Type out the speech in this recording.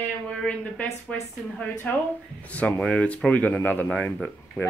And we're in the Best Western Hotel. Somewhere. It's probably got another name, but we